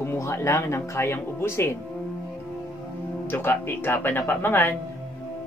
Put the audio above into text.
Kumuha lang ng kayang ubusin. Duka pi ka pa napamangan.